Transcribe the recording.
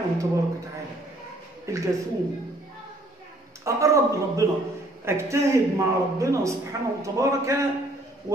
تبارك وتعالى. الجاثوم، أقرب من ربنا، أجتهد مع ربنا سبحانه وتبارك.